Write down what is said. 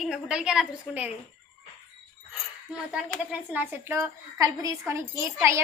ఇంకా గుడ్డలకైనా తుడుచుకునేది. మొత్తానికి అయితే ఫ్రెండ్స్ నా చెట్లో కలుపు తీసుకొని టై.